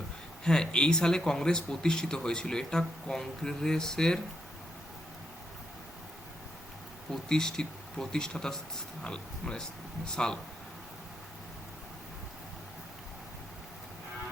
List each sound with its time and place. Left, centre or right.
0.4 s a man's voice: centre
7.1 s a man's voice: centre